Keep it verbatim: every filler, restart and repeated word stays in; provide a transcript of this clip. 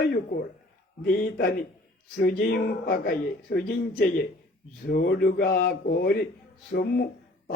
కూడా దీతని సృజింపకయే సృజించయే జోడుగా కోరి సొమ్ము.